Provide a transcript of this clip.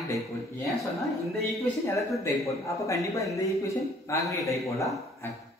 Dipole. ஏன் சொன்னா இந்த equation electric dipole, அப்போ கண்டிப்பா இந்த ஈக்குவேஷன் மேக்னெட்டிக் டைபோலா ஆக்ட்.